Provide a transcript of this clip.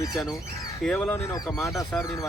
ఇచ్చాను. కేవలం నేను ఒక మాట సార్, నేను.